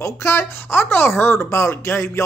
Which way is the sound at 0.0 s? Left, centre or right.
Left.